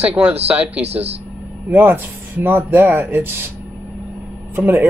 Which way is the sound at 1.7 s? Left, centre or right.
Right.